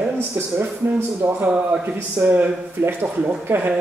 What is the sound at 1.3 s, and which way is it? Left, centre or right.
Speech, right.